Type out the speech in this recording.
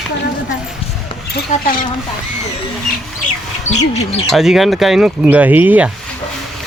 હજી ખંડ કઈનું ગહી.